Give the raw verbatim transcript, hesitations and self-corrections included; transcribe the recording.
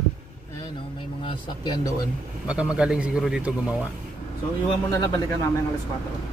Ayan oh, may mga sakyan doon. Baka magaling siguro dito gumawa. So iwan mo na lang, balikan mamaya ng alas kwatro.